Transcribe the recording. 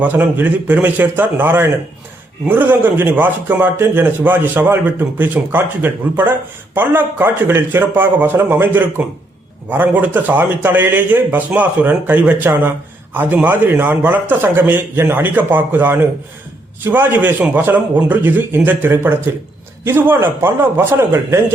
வசனம் எழுதி பெருமை சேர்த்தார் நாராயணன். மிருதங்கம் இனி வாசிக்க மாட்டேன் என சிவாஜி சவால் விட்டும் பேசும் காட்சிகள் உள்பட பல காட்சிகளில் சிறப்பாக வசனம் அமைந்திருக்கும். வரம் கொடுத்த சாமி தலையிலேயே பஸ்மாசுரன் கை வச்சானா, அது மாதிரி நான் வளர்த்த சங்கமே என் அழிக்க பாக்குதான்னு சிவாஜி பேசும் வசனம் ஒன்று இது இந்த திரைப்படத்தில். இதுபோல பல வசனங்கள் நெஞ்ச